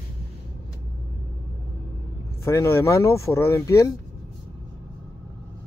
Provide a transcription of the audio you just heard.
Freno de mano forrado en piel.